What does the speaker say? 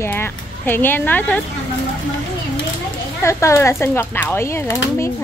Dạ, thì nghe nói thứ tư là sinh hoạt đội rồi không biết.